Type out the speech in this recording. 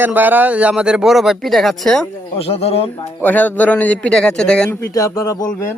ভাইরা, যে আমাদের বড় ভাই পিঠা খাচ্ছে, অসাধারণ। অসাধারণ যে পিঠা খাচ্ছে দেখেন। পিঠা আপনারা বলবেন।